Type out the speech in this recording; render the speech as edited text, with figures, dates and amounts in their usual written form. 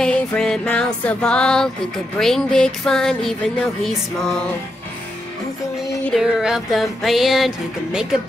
Favorite mouse of all, who can bring big fun even though he's small. He's the leader of the band who can make a